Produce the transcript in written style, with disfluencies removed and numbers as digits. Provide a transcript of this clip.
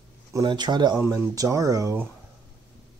When I tried it on Manjaro,